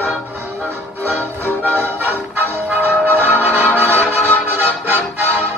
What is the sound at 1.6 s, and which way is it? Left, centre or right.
Music, right.